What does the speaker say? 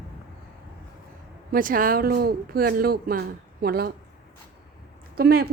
เมื่อเช้าลูกเพื่อนลูกมาหัวเราะ ก็แม่